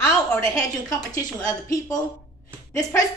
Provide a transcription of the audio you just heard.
Out, or they had you in competition with other people. This person